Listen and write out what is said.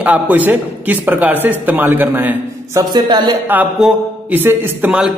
आपको इसे किस प्रकार से इस्तेमाल करना है। सबसे पहले आपको इसे इस्तेमाल